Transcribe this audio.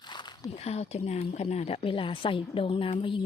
นี่ข้าวจะงามขนาดอะเวลาใส่ดองน้ำไว้อย่าง